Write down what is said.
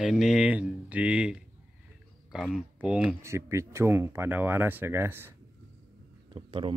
Ini di Kampung Cipicung Padawaras ya guys. Untuk.